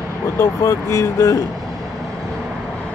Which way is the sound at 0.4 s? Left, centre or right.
Left.